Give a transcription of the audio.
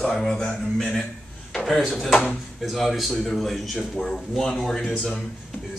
Talk about that in a minute. Parasitism is obviously the relationship where one organism is